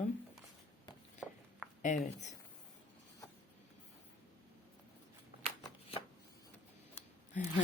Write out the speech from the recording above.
Evet.